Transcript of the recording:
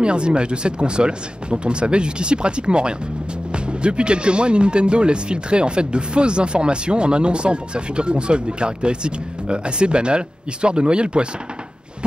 Premières images de cette console, dont on ne savait jusqu'ici pratiquement rien. Depuis quelques mois, Nintendo laisse filtrer en fait de fausses informations en annonçant pour sa future console des caractéristiques assez banales, histoire de noyer le poisson.